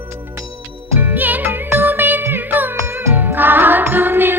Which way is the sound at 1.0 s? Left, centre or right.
Right.